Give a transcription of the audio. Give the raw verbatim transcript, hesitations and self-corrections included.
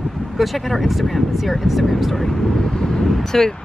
Go check out our Instagram and see our Instagram story. So.